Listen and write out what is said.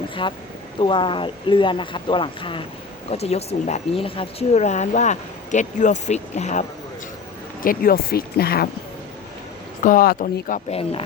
ครับ ตัวเรือนนะครับ ตัวหลังคาก็จะยกสูงแบบนี้นะครับ ชื่อร้านว่า Get Your Fix นะครับ Get Your Fix นะครับ ก็ตรงนี้ก็เป็น